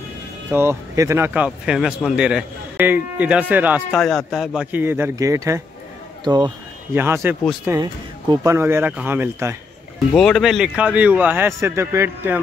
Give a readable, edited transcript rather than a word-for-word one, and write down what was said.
तो इतना का फेमस मंदिर है। इधर से रास्ता जाता है, बाकी ये इधर गेट है। तो यहाँ से पूछते हैं कूपन वगैरह कहाँ मिलता है। बोर्ड में लिखा भी हुआ है सिद्धपीठ।